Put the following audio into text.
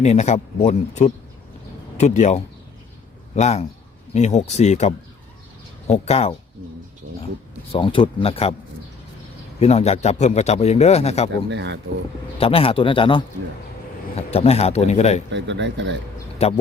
นี่นะครับ บนชุดเดียว ล่างมี64กับ69 สองชุด สองชุดนะครับ พี่น้องอยากจับเพิ่มก็จับเอาเองเด้อนะครับผม จับได้หาตัว จับได้หาตัวนะอาจารย์เนาะ เนี่ย ครับจับได้หาตัวนี้ก็ได้ ไปตัวไหนก็ได้ จับ